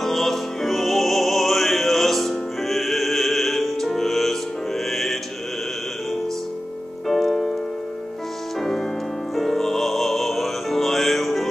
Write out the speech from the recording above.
The furious winter's rages. Now thy